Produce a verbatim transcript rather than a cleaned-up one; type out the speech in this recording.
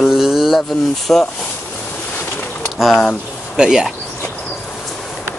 eleven foot. Um, but yeah.